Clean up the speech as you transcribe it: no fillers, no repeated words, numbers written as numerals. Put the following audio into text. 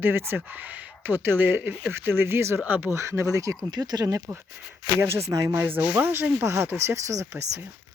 Дивиться в телевізор або на великі комп'ютери, не по... То я вже знаю, маю зауважень багато, я все записую.